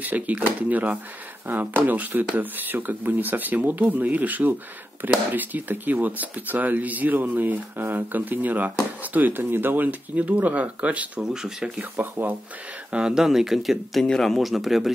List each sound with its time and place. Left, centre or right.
0.0 s speech: right
11.1 s speech: centre
11.8 s speech: right
12.9 s speech: centre
14.0 s speech: centre
14.3 s speech: centre